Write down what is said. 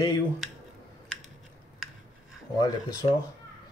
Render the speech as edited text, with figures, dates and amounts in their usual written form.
Olha, pessoal.